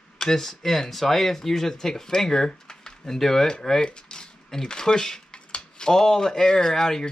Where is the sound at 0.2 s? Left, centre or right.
Centre.